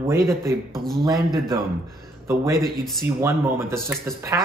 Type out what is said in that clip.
The way that they blended them, the way that you'd see one moment that's just this